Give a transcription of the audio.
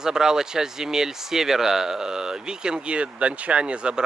Забрала часть земель севера викинги, дончане забрали.